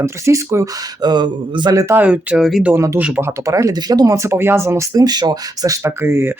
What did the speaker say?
Російською, залітають відео на дуже багато переглядів. Я думаю, це пов'язано з тим, що все ж таки.